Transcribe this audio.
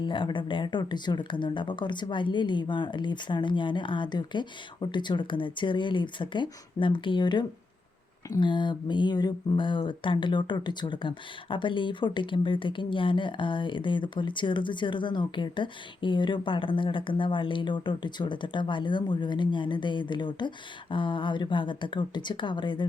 അവിടെ ഇവിടെയായിട്ട് ഒട്ടിച്ചു കൊടുക്കുന്നുണ്ട്. അപ്പോൾ കുറച്ച് വലിയ ലീവ്സാണ് ഞാൻ ആദ്യമൊക്കെ ഒട്ടിച്ചു കൊടുക്കുന്നത്. ചെറിയ ലീവ്സൊക്കെ നമുക്ക് ഈ ഒരു തണ്ടിലോട്ട് ഒട്ടിച്ചു കൊടുക്കാം. അപ്പോൾ ലീഫ് ഒട്ടിക്കുമ്പോഴത്തേക്കും ഞാൻ ഇതുപോലെ ചെറുത് ചെറുത് നോക്കിയിട്ട് ഈ ഒരു പടർന്ന് കിടക്കുന്ന വള്ളിയിലോട്ട് ഒട്ടിച്ചു കൊടുത്തിട്ട് വലുത് മുഴുവനും ഞാൻ ഇതിലോട്ട് ആ ഒരു ഭാഗത്തൊക്കെ ഒട്ടിച്ച് കവർ ചെയ്ത്.